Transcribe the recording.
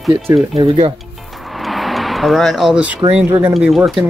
Get to it. Here we go. All right, all the screens we're going to be working